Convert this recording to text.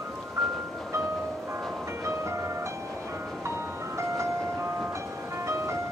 (no speech)